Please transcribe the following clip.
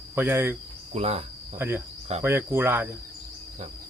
พ่อใหญ่ กุลา อันเนี้ย ครับ พ่อใหญ่กูลาเนี่ย ครับ